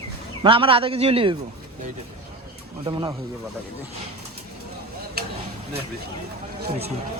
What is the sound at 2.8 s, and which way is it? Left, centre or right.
Speech, centre.